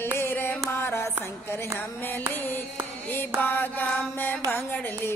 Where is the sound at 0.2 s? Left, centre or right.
Left.